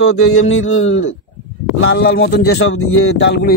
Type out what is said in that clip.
তো এমনি লাল লাল মতন যেসব ইয়ে ডালগুলো।